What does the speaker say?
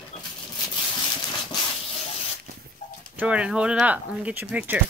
Jordan, hold it up. Let me get your picture.